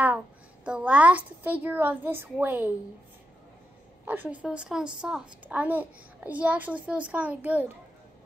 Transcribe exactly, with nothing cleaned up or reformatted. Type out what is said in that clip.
Now, the last figure of this wave. Actually feels kind of soft. I mean, he actually feels kind of good.